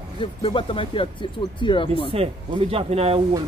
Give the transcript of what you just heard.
Mi bottom a car tear off, man. Mi seh, when mi drop inna yuh hole,